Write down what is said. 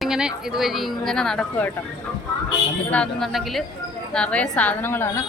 ഇങ്ങനെ ഇതുവഴി ഇങ്ങനെ നടക്കുക കേട്ടോ. ഇവിടെ ആണെന്നുണ്ടെങ്കിൽ നിറയെ സാധനങ്ങളാണ്.